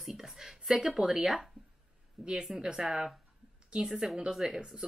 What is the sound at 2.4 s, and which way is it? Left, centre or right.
Speech, centre.